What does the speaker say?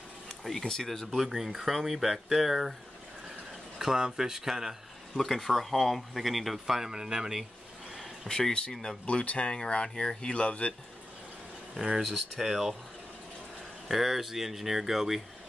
But you can see there's a blue-green chromie back there. Clownfish kind of looking for a home. I think I need to find him an anemone. I'm sure you've seen the blue tang around here. He loves it. There's his tail. There's the engineer goby.